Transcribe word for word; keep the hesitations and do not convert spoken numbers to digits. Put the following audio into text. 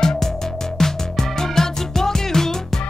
Come down to Porky Hood.